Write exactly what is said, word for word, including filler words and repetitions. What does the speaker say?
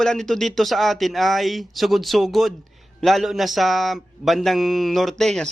Wala nito dito sa atin ay sugod-sugod, lalo na sa bandang norte.